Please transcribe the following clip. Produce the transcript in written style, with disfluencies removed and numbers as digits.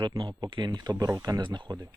Жодного поки ніхто боровика не знаходив.